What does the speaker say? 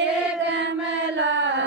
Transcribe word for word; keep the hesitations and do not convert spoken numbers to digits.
कमला।